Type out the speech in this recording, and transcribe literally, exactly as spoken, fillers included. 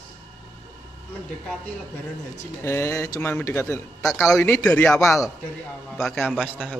Mendekati Lebaran Haji nek. Eh, cuman mendekati. Tak, kalau ini dari awal. Dari awal. Pakai ampas tahu.